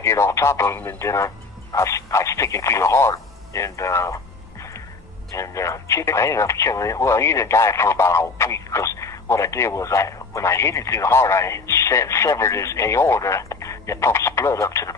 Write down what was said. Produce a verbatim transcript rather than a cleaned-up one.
Get on top of him, and then I, I, I stick him through the heart, and uh, and uh, kill, I ended up killing him. Well, he didn't die for about a week, because what I did was I when I hit him through the heart, I se- severed his aorta that pumps blood up to the